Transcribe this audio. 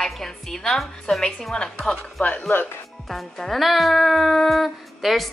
I can see them, so it makes me want to cook. But look, dun, dun, dun, dun. There's